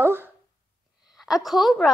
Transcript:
A cobra.